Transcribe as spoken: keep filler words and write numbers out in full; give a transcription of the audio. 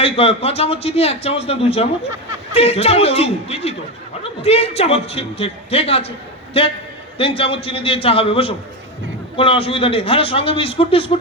এই ক- ক চামচ চিনি? এক চামচ না দু চামচ? তিন চামচ চিনি। উত্তেজিত। তিন চামচ। ঠিক ঠিক ঠিক আছে, ঠিক তিন চামচ চিনি দিয়ে চা হবে, বসো, কোনো অসুবিধা নেই। হ্যাঁ, সঙ্গে বিস্কুট টিস্কুট।